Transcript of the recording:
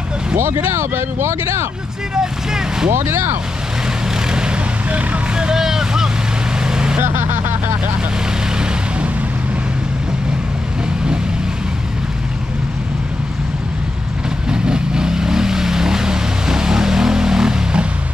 Walk it out, baby. Walk it out. You see that shit? Walk it out.